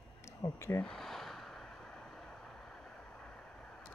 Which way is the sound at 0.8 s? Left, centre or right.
Centre.